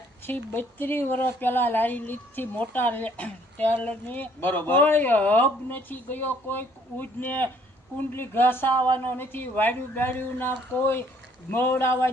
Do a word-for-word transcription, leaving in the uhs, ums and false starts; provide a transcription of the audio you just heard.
થી બત્રીસ વર્ષ પહેલા લારી લીધથી મોટા ટેલરની. બરોબર. કોઈ હબ નથી ગયો, કોઈ ઉજને કુંડલી ઘસાવાનો નથી, વાડ્યું બાડ્યું ના કોઈ મવડાવવા.